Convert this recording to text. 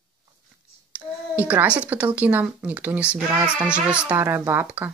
И красить потолки нам никто не собирается. Там живет старая бабка.